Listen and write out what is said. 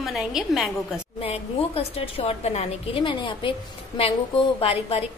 बनाएंगे mango custard. Mango custard shot बनाने के लिए मैंने यहाँ पे मैंगो को बारीक बारीक